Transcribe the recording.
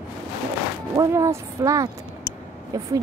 One has flat. If we